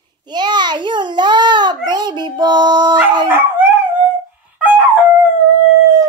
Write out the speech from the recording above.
Yeah, you love baby boy.